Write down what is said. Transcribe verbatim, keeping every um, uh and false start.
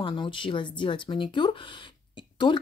Научилась делать маникюр только.